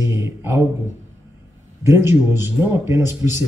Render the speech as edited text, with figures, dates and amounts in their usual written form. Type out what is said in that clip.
Algo grandioso, não apenas para os